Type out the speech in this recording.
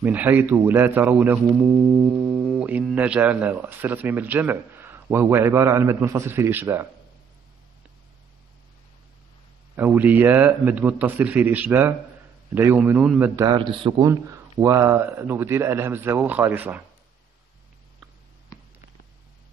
من حيث لا ترونهم إنا جعلنا، صلة ميم الجمع، وهو عبارة عن مد منفصل في الإشباع. أولياء مد متصل في الإشباع، لا يؤمنون مد عارض السكون، ونبدل الهمزة واو خالصة.